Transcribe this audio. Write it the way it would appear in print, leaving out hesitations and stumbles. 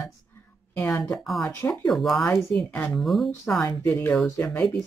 And check your rising and moon sign videos. There may be